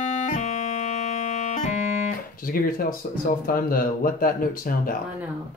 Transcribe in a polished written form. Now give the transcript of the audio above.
Just give yourself time to let that note sound out. I know.